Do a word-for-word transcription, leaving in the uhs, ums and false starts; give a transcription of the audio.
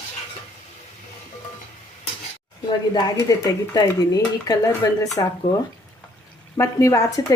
ಇವಾಗ ಇದಾಗಿದೆ, ತೆಗಿತಾ ಇದ್ದೀನಿ. ಈ ಕಲರ್ ಬಂದರೆ ಸಾಕು. ಮತ್ತು ನೀವು ಆಚೆ.